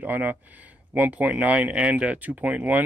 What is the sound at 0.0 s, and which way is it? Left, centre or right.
Speech, right.